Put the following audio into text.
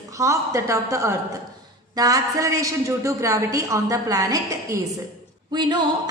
Half that of the earth. The acceleration due to gravity on the planet is. We know.